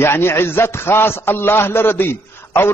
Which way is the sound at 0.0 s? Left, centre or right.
Left.